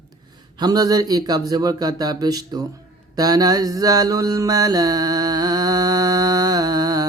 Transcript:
হামজা জের ই, কাফ জবর কা, তা পেশ তু, তানাজ্জালুল।